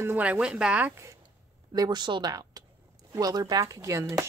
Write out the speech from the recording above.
And when I went back, they were sold out. Well, they're back again this